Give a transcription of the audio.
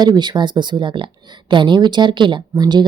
विश्वास बसू लागला. त्याने विचार केला, म्हणजे.